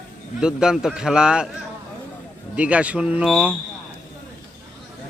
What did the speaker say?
দুর্দান্ত খেলা, দীঘা 0।